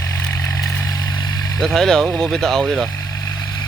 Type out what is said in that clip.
แต่ไถแล้วมันก็บ่เป็นตาเอาเดะล่ะ